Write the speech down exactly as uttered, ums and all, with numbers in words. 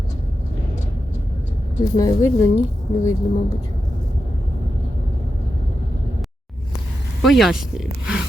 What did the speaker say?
Не знаю, видно, ні? Не видно, мабуть. Пояснюю.